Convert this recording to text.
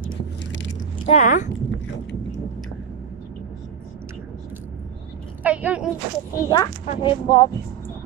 There. I don't need to see that. Okay, Bob.